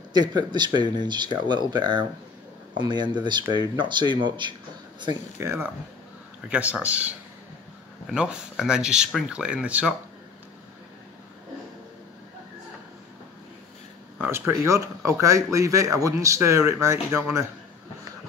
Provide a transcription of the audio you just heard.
Dip the spoon in, just get a little bit out on the end of the spoon, not too much. I think, yeah, that, I guess that's enough. And then just sprinkle it in the top. That was pretty good. Okay, leave it. I wouldn't stir it, mate. You don't want to.